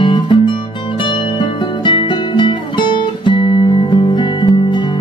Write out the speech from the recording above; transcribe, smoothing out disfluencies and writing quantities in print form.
(no speech)